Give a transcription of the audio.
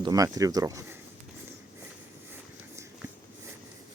До метрів дров.